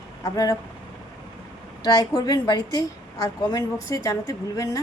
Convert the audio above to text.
আপনারা ট্রাই করবেন বাড়িতে, আর কমেন্ট বক্সে জানাতে ভুলবেন না।